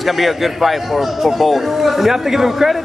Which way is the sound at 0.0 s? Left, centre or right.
Centre.